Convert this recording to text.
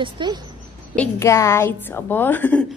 जस्तै। ए गाइज, अब।